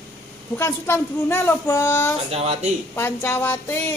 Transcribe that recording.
Bukan Sultan Brunei loh, Bos. Pancawati. Pancawati.